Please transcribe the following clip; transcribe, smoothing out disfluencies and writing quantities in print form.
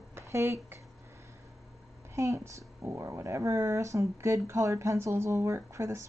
Opaque paints or whatever. Some good colored pencils will work for this.